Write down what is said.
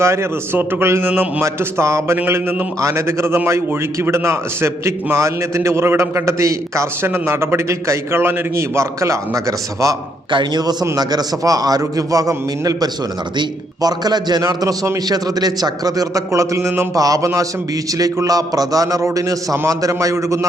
സ്വകാര്യ റിസോർട്ടുകളിൽ നിന്നും മറ്റു സ്ഥാപനങ്ങളിൽ നിന്നും അനധികൃതമായി ഒഴുക്കിവിടുന്ന സെപ്റ്റിക് മാലിന്യത്തിന്റെ ഉറവിടം കണ്ടെത്തി കർശന നടപടികൾ കൈക്കൊള്ളാനൊരുങ്ങി വർക്കല നഗരസഭ. കഴിഞ്ഞ ദിവസം നഗരസഭ ആരോഗ്യ വിഭാഗം മിന്നൽ പരിശോധന നടത്തി. വർക്കല ജനാർദ്ദനസ്വാമി ക്ഷേത്രത്തിലെ ചക്രതീർത്ഥക്കുളത്തിൽ നിന്നും പാപനാശം ബീച്ചിലേക്കുള്ള പ്രധാന റോഡിന് സമാന്തരമായി ഒഴുകുന്ന